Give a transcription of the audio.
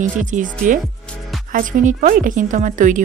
ইঞ্চি cheese দিয়ে। 5 minute পর এটা কিন্তু আমার তৈরি।